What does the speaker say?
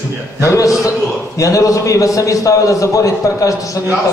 Ну, я не розумію, ви самі ставили забор і тепер кажете, що він так.